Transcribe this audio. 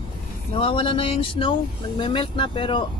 Nawawala na yung snow. Nagme-melt na pero